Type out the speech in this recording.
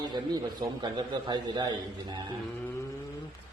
ก็มีผสมกันแล้วแต่ไผสิได้จังซี่นะ